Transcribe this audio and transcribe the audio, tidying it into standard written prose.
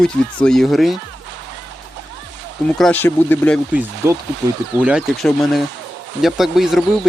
Від цієї гри. Тому краще буде, бля, в якусь дотку пойти погуляти, якщо в мене. Я б так би і зробив би.